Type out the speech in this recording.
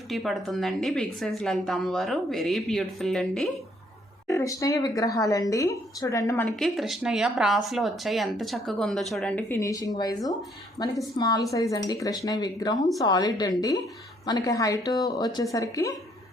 50 పడుతుందండి. Big size లలిత అమ్మవారు, very beautiful అండి. కృష్ణయ్య విగ్రహాలండి. చూడండి, మనకి కృష్ణయ్య బ్రాస్లో వచ్చాయి. ఎంత చక్కగా ఉందో చూడండి. ఫినిషింగ్ వైజ్ మనకి స్మాల్ సైజ్ అండి. కృష్ణయ్య విగ్రహం సాలిడ్ అండి. మనకి హైట్ వచ్చేసరికి